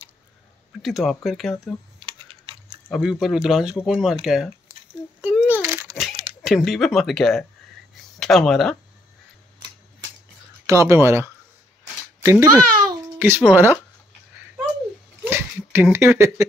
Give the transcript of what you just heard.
पिट्टी तो आप करके आते हो। अभी ऊपर रुद्रांश को कौन मार के आया? टिंडी पे मार के आया। क्या मारा? कहाँ पे मारा? टिंडी पे? किस पे मारा? टिंडी पे।